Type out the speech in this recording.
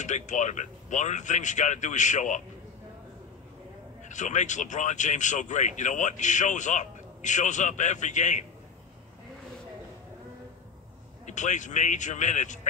A big part of it. One of the things you got to do is show up. That's what makes LeBron James so great. You know what? He shows up. He shows up every game. He plays major minutes.